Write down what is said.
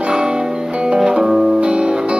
(no speech)